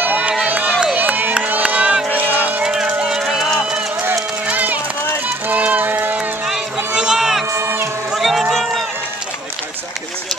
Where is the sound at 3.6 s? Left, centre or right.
Centre.